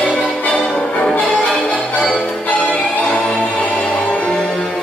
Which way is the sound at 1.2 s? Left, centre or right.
Left.